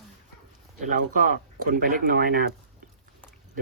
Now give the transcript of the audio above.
เดี๋ยวเราก็คนไปเล็กน้อยนะครับ